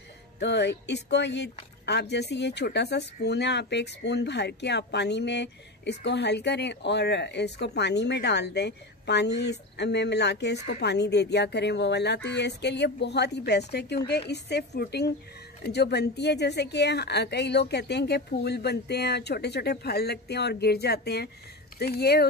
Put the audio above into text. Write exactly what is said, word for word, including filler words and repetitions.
तो इसको ये आप जैसे ये छोटा सा स्पून है, आप एक स्पून भर के आप पानी में इसको हल करें और इसको पानी में डाल दें, पानी में मिला के इसको पानी दे दिया करें वो वाला। तो ये इसके लिए बहुत ही बेस्ट है, क्योंकि इससे फ्रूटिंग जो बनती है, जैसे कि कई लोग कहते हैं कि फूल बनते हैं, छोटे छोटे फल लगते हैं और गिर जाते हैं, तो ये।